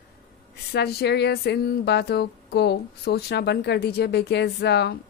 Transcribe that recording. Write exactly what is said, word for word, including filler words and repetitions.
Sagittarius, इन बातों को सोचना बंद कर दीजिए because.